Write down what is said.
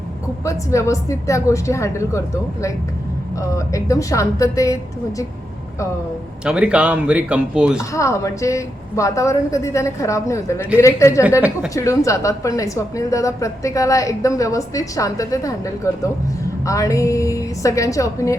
खूपच व्यवस्थित त्या गोष्टी हँडल करतो, लाईक एकदम शांततेत, म्हणजे Very calm, very composed. हा, म्हणजे वातावरण कधी त्याने खराब नाही होत. डिरेक्टर जनरली खूप चिडून जातात, पण नाही, स्वप्नील दादा प्रत्येकाला एकदम व्यवस्थित शांततेत हँडल करतो आणि सगळ्यांचे.